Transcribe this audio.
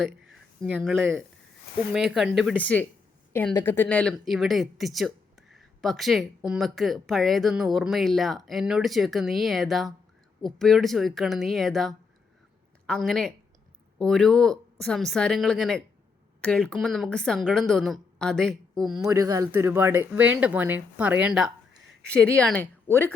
ഞങ്ങൾ ഉമ്മയെ കണ്ടുപിടിച്ച് എന്തൊക്കെ തന്നെയാലും ഇവിടെ എത്തിച്ചു. പക്ഷേ ഉമ്മക്ക് പഴയതൊന്നും ഓർമ്മയില്ല. എന്നോട് ചോദിക്കുക, നീ ഏതാ? ഉപ്പയോട് ചോദിക്കണം, നീ ഏതാ? അങ്ങനെ ഓരോ സംസാരങ്ങളിങ്ങനെ കേൾക്കുമ്പോൾ നമുക്ക് സങ്കടം തോന്നും. അതെ, ഉമ്മ ഒരു കാലത്ത് ഒരുപാട്. വേണ്ട മോനെ, പറയണ്ട. ശരിയാണ്, ഒരു.